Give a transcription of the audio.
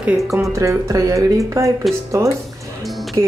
Que como traía gripa y pues tos, que